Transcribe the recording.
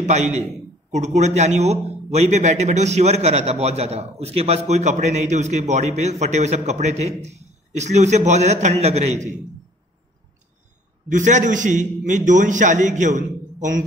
पाहिले। कुडकुडत यानी वो वहीं पे बैठे बैठे वो शिवर कर रहा था बहुत ज़्यादा। उसके पास कोई कपड़े नहीं थे, उसके बॉडी पे फटे हुए सब कपड़े थे, इसलिए उसे बहुत ज़्यादा ठंड लग रही थी। दुसऱ्या दिवशी मी दोन शाली घेऊन।